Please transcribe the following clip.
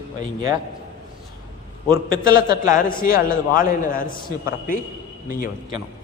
வைங்க. ஒரு பித்தளை தட்டில் அரிசி அல்லது வாழையில அரிசி பரப்பி நீங்கள் வைக்கணும்.